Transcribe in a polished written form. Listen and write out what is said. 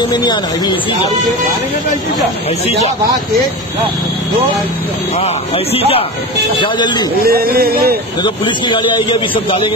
में नहीं आना, ऐसी जा, ऐसी जा, हाँ ऐसी जा, जा जल्दी, नहीं तो पुलिस की गाड़ी आएगी अभी, सब डालेंगे।